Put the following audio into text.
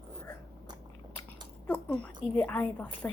조금 입에 안에 넣었어요.